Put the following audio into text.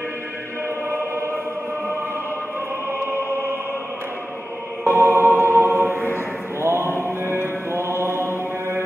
Doamne, Doamne.